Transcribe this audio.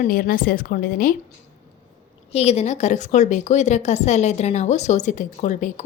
ನೀರನ್ನ ಸೇರಿಸ್ಕೊಂಡಿದ್ದೀನಿ. ಈಗ ಇದನ್ನು ಕರಗಿಸ್ಕೊಳ್ಬೇಕು. ಇದರ ಕಸ ಎಲ್ಲ ಇದ್ದರೆ ನಾವು ಸೋಸಿ ತೆಗೆದುಕೊಳ್ಬೇಕು.